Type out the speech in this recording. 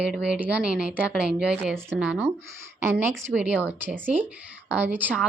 వేడి వేడిగా నేనైతే అక్కడ ఎంజాయ్ చేస్తున్నాను. And next video వచ్చేసి అది చాలా.